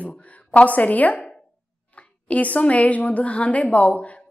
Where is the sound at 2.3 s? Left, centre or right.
Left.